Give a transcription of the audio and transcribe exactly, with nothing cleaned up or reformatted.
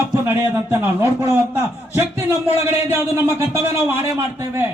ತಪ್ಪು ನಡೆಯದಂತೆ ನಾವು ನೋಡ್ಕೊಳ್ಳುವಂತ ಶಕ್ತಿ ನಮ್ಮೊಳಗಡೆ ಇದೆ. ಅದು ನಮ್ಮ ಕರ್ತವ್ಯ, ನಾವು ಮಾಡೇ ಮಾಡ್ತೇವೆ.